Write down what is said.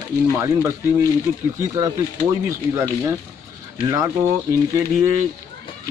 इन मालिन बस्ती में इनकी किसी तरह से कोई भी सुविधा नहीं है, ना तो इनके लिए।